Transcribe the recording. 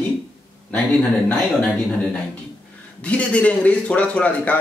1909 और 1919। धीरे धीरे अंग्रेज थोड़ा थोड़ा अधिकार।